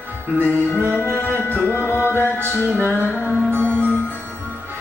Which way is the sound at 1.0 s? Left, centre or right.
Left.